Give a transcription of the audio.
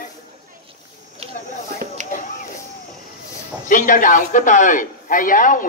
Xin trân trọng kính mời thầy giáo.